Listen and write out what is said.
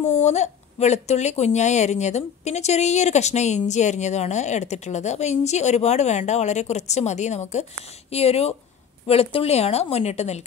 3 വെളുത്തുള്ളി കുഞ്ഞായി അരിഞ്ഞതും പിന്നെ ചെറിയൊരു കഷ്ണം ഇഞ്ചി അരിഞ്ഞതുമാണ് എടുത്തിട്ടുള്ളത്. അപ്പോൾ ഇഞ്ചി ഒരുപാട് വേണ്ട, വളരെ കുറച്ച് മതി. നമുക്ക് ഈ ഒരു വെളുത്തുള്ളിയാണ് മുന്നിട്ട് നിൽക്കുന്നത്.